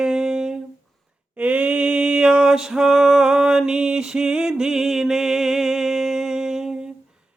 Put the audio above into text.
এই আশা নিশিদিনে।